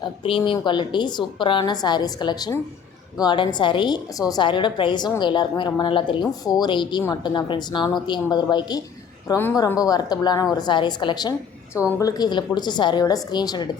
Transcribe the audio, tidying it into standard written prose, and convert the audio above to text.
Premium quality சூப்பரான sarees collection, garden saree. So சாரியோட ப்ரைஸும் உங்கள் எல்லாருக்குமே ரொம்ப நல்லா தெரியும். 480 மட்டும்தான் ஃப்ரெண்ட்ஸ். 480 ரூபாய்க்கு ரொம்ப ரொம்ப வர்த்தபுளான ஒரு சாரீஸ் கலெக்ஷன். ஸோ உங்களுக்கு இதில் பிடிச்ச சாரியோட ஸ்க்ரீன்ஷாட் எடுத்து.